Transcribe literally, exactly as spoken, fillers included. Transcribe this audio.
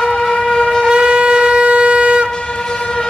(no speech)